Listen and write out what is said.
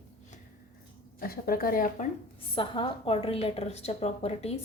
अशा प्रकारे आपण सहा क्वाड्रिलॅटरल्सच्या प्रॉपर्टीज.